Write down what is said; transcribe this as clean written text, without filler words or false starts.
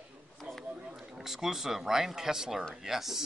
Exclusive, Ryan Kesler. Yes.